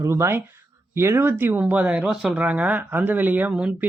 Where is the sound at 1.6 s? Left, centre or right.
Right.